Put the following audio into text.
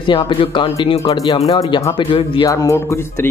यहाँ पे जो कंटिन्यू कर दिया हमने और यहाँ पे जो है VR mode कुछ इस तरीके।